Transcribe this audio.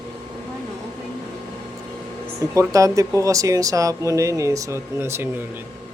Ano, okay na. Importante po kasi yung sa mo na yun eh, suot na sinulid.